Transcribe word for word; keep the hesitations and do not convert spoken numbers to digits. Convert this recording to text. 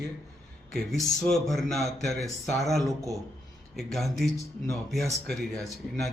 કે વિશ્વભરના અત્યારે સારા લોકો એ ગાંધીનો અભ્યાસ કરી રહ્યા છે. એના.